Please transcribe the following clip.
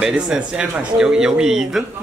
메디슨에서 제일 맛있어. 여기 2등?